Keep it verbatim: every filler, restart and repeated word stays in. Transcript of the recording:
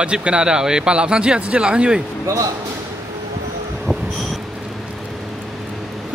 Wajib kena ada. Weh, palap 上去啊，直接拉上去。喂。爸爸。